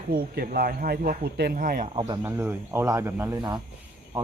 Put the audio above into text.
ครูเก็บลายให้ที่ว่าครูเต้นให้อ่ะเอาแบบนั้นเลย เอาลายแบบนั้นเลยนะ เอา